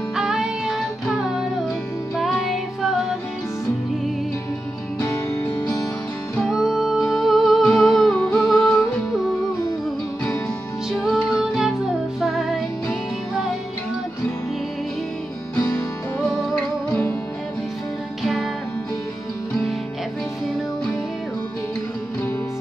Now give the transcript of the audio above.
I am part of the life of this city. Oh, but you'll never find me when you're digging. Oh, everything I can be, everything I will be.